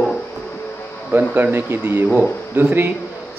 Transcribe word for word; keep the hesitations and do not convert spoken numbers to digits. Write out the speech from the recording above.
बंद करने के लिए वो। दूसरी।